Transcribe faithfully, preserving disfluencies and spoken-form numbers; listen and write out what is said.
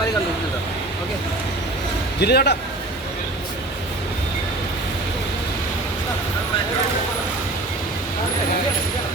കണ്ടു. ഓക്കെ. ജില്ലു ചേട്ടാ.